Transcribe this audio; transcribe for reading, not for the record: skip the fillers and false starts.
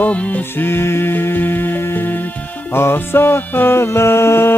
し朝原。